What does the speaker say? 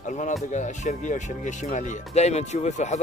المناطق الشرقية والشرقية الشمالية. دائما تشوفه في.